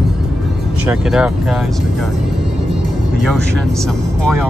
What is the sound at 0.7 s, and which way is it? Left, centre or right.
Speech, centre.